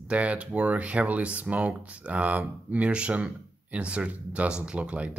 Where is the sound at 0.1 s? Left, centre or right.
Centre.